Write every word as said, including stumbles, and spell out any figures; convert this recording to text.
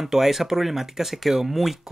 Cuanto a esa problemática se quedó muy